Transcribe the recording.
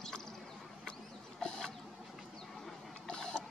(no speech)